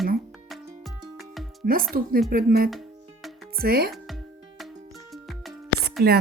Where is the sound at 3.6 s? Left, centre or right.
Right.